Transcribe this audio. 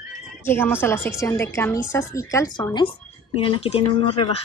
Llegamos a la sección de camisas y calzones. Miren, aquí tienen unos rebajados.